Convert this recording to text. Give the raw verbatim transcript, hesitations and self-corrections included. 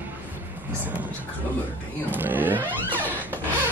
He said which color? Damn. Yeah.